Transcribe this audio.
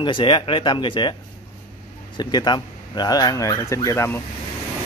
Cây xỉa, lấy tâm cây xỉa. Xin cây tâm, lỡ ăn rồi xin cây tâm luôn.